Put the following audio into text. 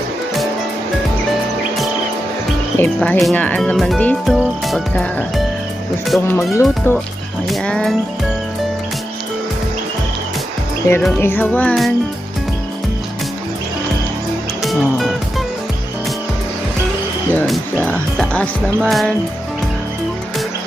May pahingaan naman dito pagka gustong magluto. Ayan. Merong ihawan. Oh. Yun, sa taas naman.